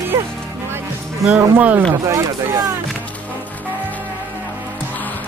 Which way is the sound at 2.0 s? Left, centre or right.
Right.